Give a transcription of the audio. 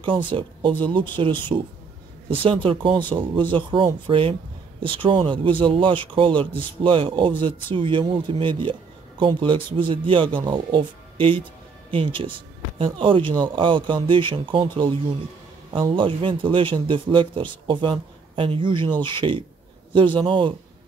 Concept of the luxury SUV. The center console with a chrome frame is crowned with a large color display of the Tuya multimedia complex with a diagonal of 8 inches, an original air condition control unit, and large ventilation deflectors of an unusual shape. There is no